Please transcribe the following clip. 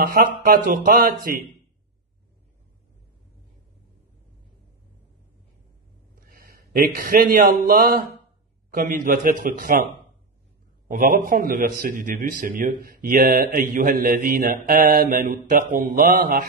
Haqqa tuqati. Et craignez Allah comme il doit être craint. On va reprendre le verset du début, c'est mieux. Ya ayyuhalladhina amanu taqullaha.